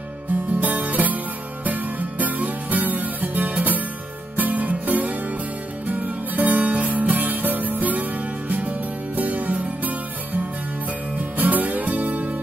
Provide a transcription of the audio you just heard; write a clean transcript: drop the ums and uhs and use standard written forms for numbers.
(no speech)